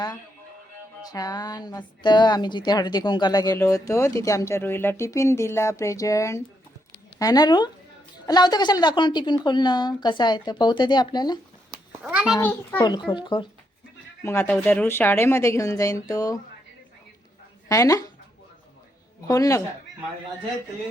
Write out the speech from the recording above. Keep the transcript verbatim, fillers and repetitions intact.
छान मस्त. आम्ही जिथे हळदी कुंकाला गेलो होतो तिथे आमच्या रुईला टिफिन दिला प्रेझेंट आहे ना. रू लावतो कशाला दाखवणं टिफिन खोलणं कसं आहे तर पाहू दे आपल्याला. छान. खोल खोल खोल. मग आता उद्या रू शाळेमध्ये घेऊन जाईन तो, आहे ना? खोल ना गं. माझ्या.